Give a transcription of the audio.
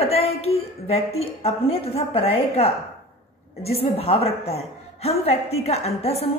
पता है कि व्यक्ति अपने तथा पराये का जिसमें भाव रखता है, हम व्यक्ति का अंतः समूह।